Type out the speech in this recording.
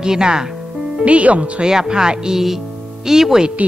囡仔，你用锤仔拍伊，伊袂。